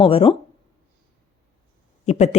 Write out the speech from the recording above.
வரும். இப்போ.